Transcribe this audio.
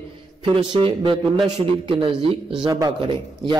फिर उसे बैतुल्लाह शरीफ के नज़दीक ज़बह करे या।